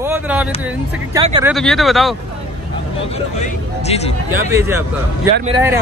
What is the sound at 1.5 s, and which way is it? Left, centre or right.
Speech, centre.